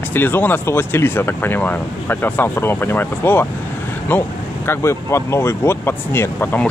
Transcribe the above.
Стилизовано слово «стилист», я так понимаю. Хотя сам все равно понимаю это слово. Ну, как бы под Новый год, под снег, потому